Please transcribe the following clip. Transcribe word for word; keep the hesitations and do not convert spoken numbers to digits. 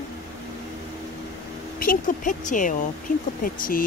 핑크 패치예요. 핑크 패치.